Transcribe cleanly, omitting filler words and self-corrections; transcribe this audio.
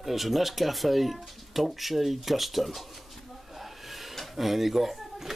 It's a Nescafe Dolce Gusto, and you got